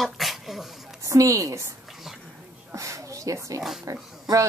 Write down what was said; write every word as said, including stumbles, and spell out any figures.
Sneeze. She has to be awkward. Rose.